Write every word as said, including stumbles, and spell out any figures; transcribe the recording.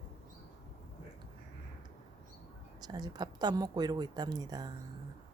자, 아직 밥도 안 먹고 이러고 있답니다.